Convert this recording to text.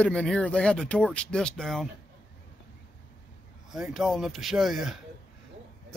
Them in here. They had to torch this down. I ain't tall enough to show you.